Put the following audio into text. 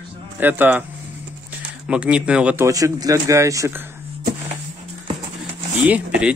Это магнитный лоточек для гаечек и передний.